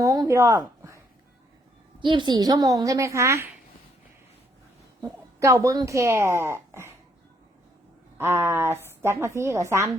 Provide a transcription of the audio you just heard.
งพี่น้อง24 ชั่วโมงใช่ไหมคะ เก้าเบิ้งแค่ จากนาทีก็สาม